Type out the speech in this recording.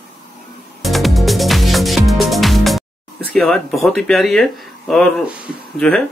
इसकी आवाज़ बहुत ही प्यारी है और जो है।